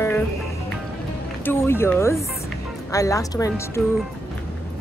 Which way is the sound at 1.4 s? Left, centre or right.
Centre.